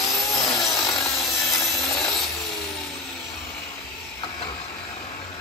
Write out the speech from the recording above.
(no speech)